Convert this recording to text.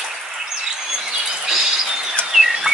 (no speech)